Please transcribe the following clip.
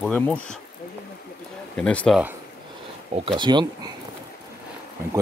Podemos. En esta ocasión me encuentro.